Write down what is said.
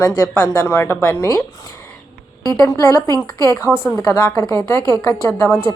అని చెప్పి అందనమాట Bunny. Eat and ప్లేలో pink cake house ఉంది కదా, అక్కడికైతే కేక్ కట్ చేద్దామని చెప్పి.